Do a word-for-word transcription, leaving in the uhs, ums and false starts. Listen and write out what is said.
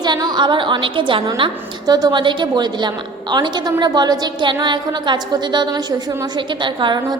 জানো, আবার অনেকে জানো না, তো তোমাদেরকে বলে দিলাম। অনেকে তোমরা বলো যে কেন এখনও কাজ করতে দাও তোমার শ্বশুরমশাইকে, তার কারণ।